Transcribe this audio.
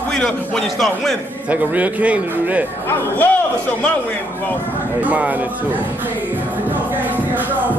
Sweeter when you start winning. Take a real king to do that. I love to show my wins and losses. Hey, mine too.